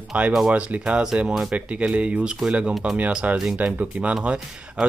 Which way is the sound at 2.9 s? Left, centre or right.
Right.